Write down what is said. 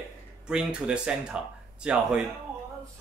Bring to the centre 之後去。